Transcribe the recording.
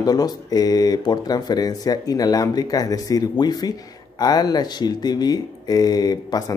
Por transferencia inalámbrica, es decir, Wi-Fi, a la Shield TV, pasando.